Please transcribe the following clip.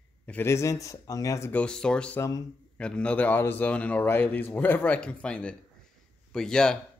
If it isn't, I'm gonna have to go source some at another AutoZone and O'Reilly's, wherever I can find it. But yeah,